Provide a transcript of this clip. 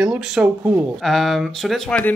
It looks so cool. So that's why I didn't